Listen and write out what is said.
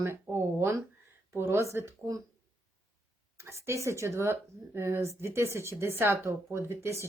ООН по розвитку. З 2010 по